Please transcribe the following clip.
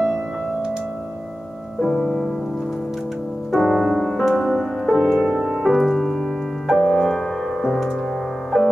(no speech)